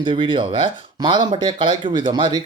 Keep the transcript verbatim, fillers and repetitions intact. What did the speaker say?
இந்த வீடியோவை மாதம்பட்டியை கலாய்க்கும் விதமாக.